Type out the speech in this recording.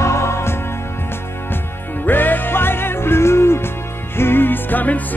Red, white, and blue, he's coming.